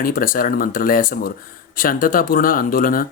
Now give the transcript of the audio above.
आणि प्रसारण मंत्रालयासमोर शांततापूर्ण आंदोलनं.